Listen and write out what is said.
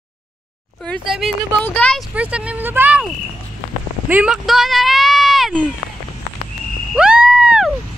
First time in Lubao, guys! First time in Lubao! May McDonald's! Woo!